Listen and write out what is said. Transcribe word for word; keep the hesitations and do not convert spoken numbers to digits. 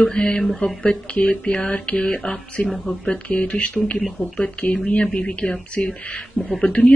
हैं मोहब्बत के, प्यार के, आपसी मोहब्बत के, रिश्तों की मोहब्बत के, मियाँ बीवी की आपसी मोहब्बत, दुनिया।